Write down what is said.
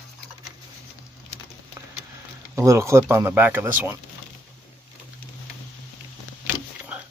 A little clip on the back of this one.